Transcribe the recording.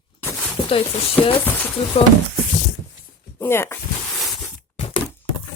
Tutaj coś jest, czy tylko... Nie.